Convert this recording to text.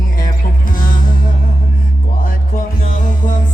แอบคบหา กวาดความเหงาความ